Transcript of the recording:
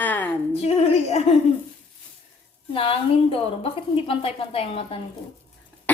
Julian. Ng Mindoro. Bakit hindi pantay-pantay ang mata nito?